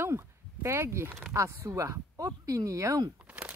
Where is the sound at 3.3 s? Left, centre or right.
Right.